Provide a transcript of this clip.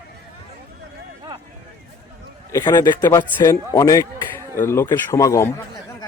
এখানে দেখতে পাচ্ছেন অনেক লোকের সমাগম।